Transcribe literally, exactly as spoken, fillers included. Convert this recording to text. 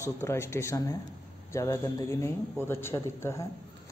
सुथरा स्टेशन है, ज़्यादा गंदगी नहीं, बहुत अच्छा दिखता है।